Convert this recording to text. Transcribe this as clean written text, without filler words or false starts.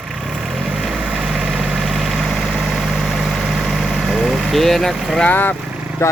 โอเคนะครับ